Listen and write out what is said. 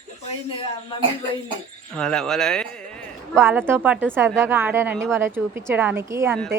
వాళ్ళతో పాటు సరదాగా ఆడానండి వాళ్ళ చూపించడానికి, అంతే.